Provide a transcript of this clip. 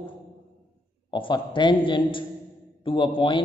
Of a tangent to a point.